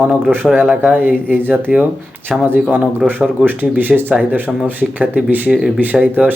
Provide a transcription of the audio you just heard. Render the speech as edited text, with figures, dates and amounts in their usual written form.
অনগ্রসর এলাকা, এই জাতীয় সামাজিক অনগ্রসর গোষ্ঠী, বিশেষ চাহিদা সম্পন্ন শিক্ষার্থী, বিষায়িত।